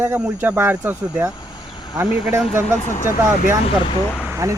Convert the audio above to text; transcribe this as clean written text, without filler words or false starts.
का मूलच्या बाहेरचा असू द्या, आम्ही इकडे येऊन जंगल स्वच्छता अभियान करतो आणि.